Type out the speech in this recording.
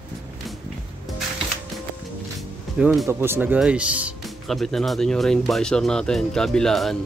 Yun, tapos na guys. Kabit na natin yung rain visor natin, kabilaan.